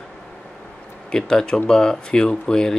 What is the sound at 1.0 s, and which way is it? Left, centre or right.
Speech, centre.